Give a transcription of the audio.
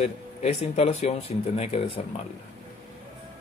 Esta instalación sin tener que desarmarla.